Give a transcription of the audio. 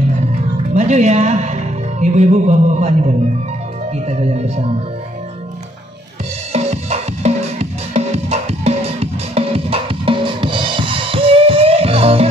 Maju ya, ibu-ibu, bapak-bapaknya boleh. Kita goyang bersama.